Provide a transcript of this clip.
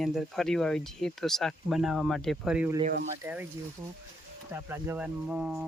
અંદર ફર્યું આવી જઈએ તો શાક બનાવવા માટે ફર્યું લેવા માટે આવી ગયું હું. તો આપણા ગવારમાં.